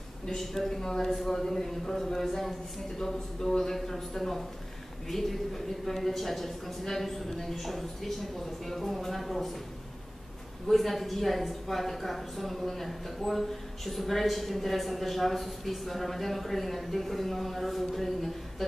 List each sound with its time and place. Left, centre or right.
0.4 s a woman's voice: centre
10.7 s a woman's voice: centre